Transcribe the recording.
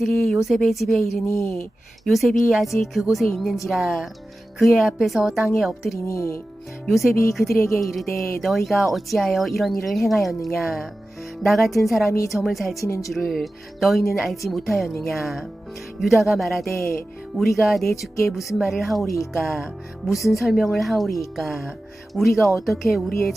들이 요셉의 집에 이르니 요셉이 아직 그곳에 있는지라. 그의 앞에서 땅에 엎드리니 요셉이 그들에게 이르되 너희가 어찌하여 이런 일을 행하였느냐? 나 같은 사람이 점을 잘 치는 줄을 너희는 알지 못하였느냐? 유다가 말하되 우리가 내 주께 무슨 말을 하오리이까? 무슨 설명을 하오리이까? 우리가 어떻게 우리의